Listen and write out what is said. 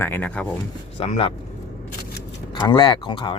ไหนนะครับผมสำหรับ ครั้งแรกของเขา